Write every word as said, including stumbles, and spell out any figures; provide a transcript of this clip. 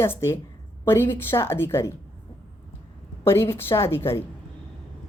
असते परिवीक्षा अधिकारी. परिवीक्षा अधिकारी.